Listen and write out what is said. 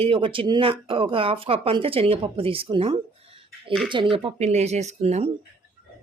ఇది ఒక half cup అంతా శనగపప్పు తీసుకున్నాం. ఇది శనగపప్పు వేసేసుకుందాం.